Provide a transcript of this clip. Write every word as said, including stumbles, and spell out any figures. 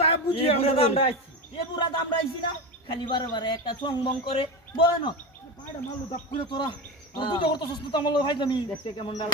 বুঝি। বুড়া দামটা আইছি। এ বুড়া দাম রাইছি না, খালি বারে বারে একটা চং বং করে বয় না। বাইরে মারলো দাপ করে তোরা তোরা দুটো করতেছিস না, আমার ফাইজলামি। দেখতে কেমন।